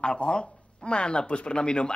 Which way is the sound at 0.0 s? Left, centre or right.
Left.